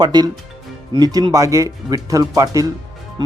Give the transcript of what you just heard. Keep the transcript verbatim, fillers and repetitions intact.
Patil, Nitin Bagh-e, Vitthal Patil.